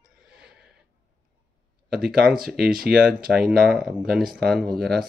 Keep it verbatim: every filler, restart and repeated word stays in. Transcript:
अधिकांश Asia, China, Afghanistan वगैरह।